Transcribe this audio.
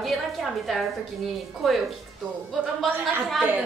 げなきゃみたいな時に声を聞くと、うわ、頑張んなきゃって。